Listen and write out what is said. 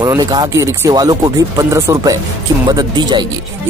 उन्होंने कहा कि रिक्शे वालों को भी 1500 रुपए की मदद दी जाएगी।